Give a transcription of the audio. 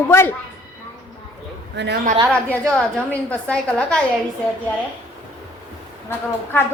બોલ. અને અમારા આરાધ્યા જો જમીન પર સાયકલ હકાઈ આવી છે અત્યારે, નકર ખાધું.